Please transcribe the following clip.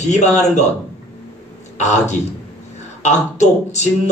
비방하는 것, 악의, 악독, 진노.